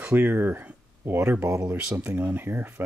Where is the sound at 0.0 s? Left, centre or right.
Right.